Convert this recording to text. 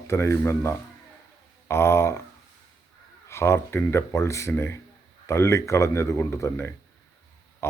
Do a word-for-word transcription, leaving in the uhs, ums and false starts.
പ്രാർത്ഥനയുമെന്ന ആ ഹാർട്ടിൻ്റെ പൾസിനെ തള്ളിക്കളഞ്ഞത് കൊണ്ട് തന്നെ.